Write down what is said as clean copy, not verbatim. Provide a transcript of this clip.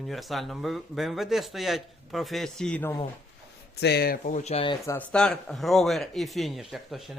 Універсальному БМВД стоять професійному. Це виходить старт, гровер і фініш, як хто ще не.